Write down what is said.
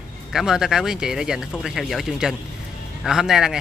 Cảm ơn tất cả quý anh chị đã dành phút để theo dõi chương trình. Hôm nay là ngày.